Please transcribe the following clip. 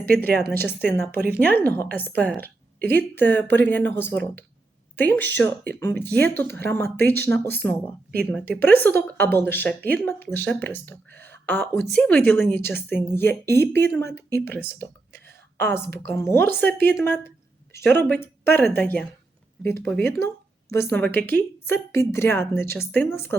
Підрядна частина порівняльного СПР від порівняльного звороту? Тим, що є тут граматична основа: підмет і присудок або лише підмет, лише присудок. А у цій виділеній частині є і підмет, і присудок. Азбука Морзе підмет, що робить? Передає. Відповідно, висновок який? Це підрядна частина складання.